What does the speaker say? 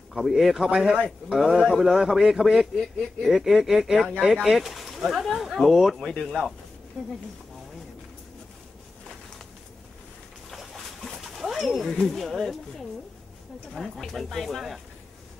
เข้าไปเอกเข้าไปให้เออเข้าไปเลยเข้าไปเอกเข้าไปเอกเอกเอกเอกเอกเอกเอก เอาดึง หลุด ไม่ดึงแล้ว เฮ้ย มันเก่งมันจะไป มัน ไปป่ะ เนี่ย